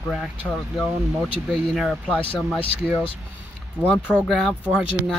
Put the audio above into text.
Grant Cardone, multi-billionaire, apply some of my skills. One program, 499.